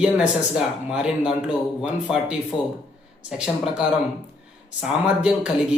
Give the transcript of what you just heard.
బిఎన్ఎస్ఎస్గా మారిన దాంట్లో 144 సెక్షన్ ప్రకారం సామర్థ్యం కలిగి.